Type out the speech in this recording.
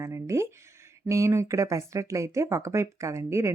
నేను ఇక్కడ పెసరట్లయితే ఒకవైపు కాదండి,